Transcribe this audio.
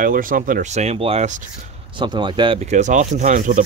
Or something, or sandblast, something like that, because oftentimes with a